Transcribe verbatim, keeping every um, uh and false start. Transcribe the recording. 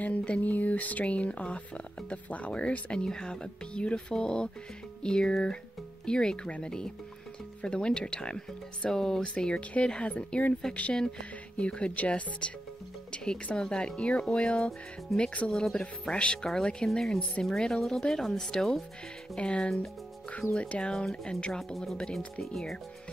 And then you strain off the flowers and you have a beautiful ear earache remedy for the winter time. So say your kid has an ear infection, you could just take some of that ear oil, mix a little bit of fresh garlic in there and simmer it a little bit on the stove and cool it down and drop a little bit into the ear.